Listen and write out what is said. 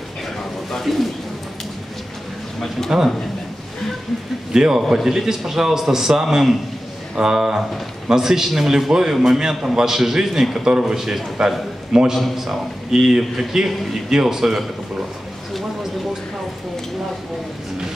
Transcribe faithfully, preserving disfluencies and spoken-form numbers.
А, вот так. Надо? Дева, поделитесь, пожалуйста, самым а, насыщенным любовью моментом в вашей жизни, который вы вообще испытали, мощным самым. И в каких и где условиях это было? So what was the most powerful love moment?